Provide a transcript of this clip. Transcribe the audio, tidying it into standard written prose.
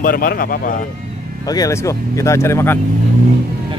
Bareng-bareng nggak apa-apa. Oke, let's go. Kita cari makan.